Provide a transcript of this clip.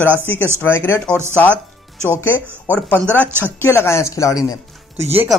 के strike rate और 7 चौके और 15 छक्के लगाए इस खिलाड़ी ने। तो ये।